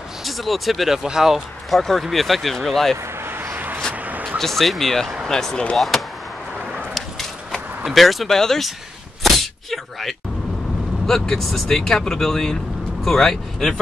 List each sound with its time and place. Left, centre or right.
0.2 s speech: centre
1.7 s speech: centre
3.3 s vehicle: right
4.4 s speech: centre
6.9 s a sound: centre
7.9 s speech: centre
9.2 s a sound: centre
11.1 s speech: centre